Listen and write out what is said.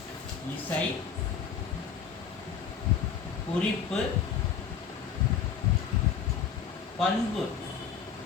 இசை, குறிப்பு, பண்பு.